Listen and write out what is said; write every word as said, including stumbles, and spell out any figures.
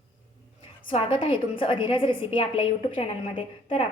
स्वागत आहे तुमचं अधिराज रेसिपी आपल्या यूट्यूब चॅनलमध्ये. तर.